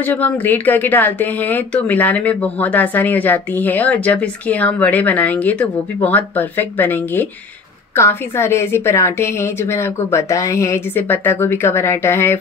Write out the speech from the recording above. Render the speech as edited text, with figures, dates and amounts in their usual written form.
जब हम ग्रेट करके डालते हैं तो मिलाने में बहुत आसानी हो जाती है और जब इसके हम वड़े बनाएंगे तो वो भी बहुत परफेक्ट बनेंगे। काफ़ी सारे ऐसे पराठे हैं जो मैंने आपको बताए हैं, जैसे पत्ता गोभी का पराठा है,